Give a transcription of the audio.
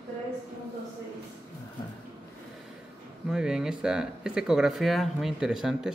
3.6. Ajá. Muy bien, esta ecografía muy interesante.